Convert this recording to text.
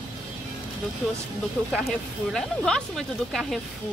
Do que o Carrefour. Eu não gosto muito do Carrefour.